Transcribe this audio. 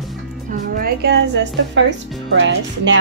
All right, guys, that's the first press. Now